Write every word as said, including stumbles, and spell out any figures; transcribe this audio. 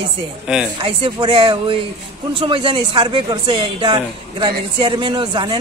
আইছে। হ্যাঁ। আইসে পরে ওই কোন সময় জানি সার্ভে করছে, এটা গ্রামের চেয়ারম্যানও জানেন।